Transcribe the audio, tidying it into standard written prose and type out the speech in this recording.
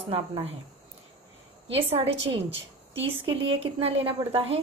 नापना है। ये 6.5 इंच 30 के लिए कितना लेना पड़ता है?